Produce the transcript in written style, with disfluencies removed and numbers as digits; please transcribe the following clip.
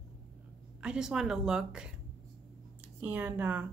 I just wanted to look, and